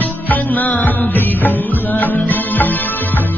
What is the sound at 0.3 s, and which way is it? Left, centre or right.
Music, left.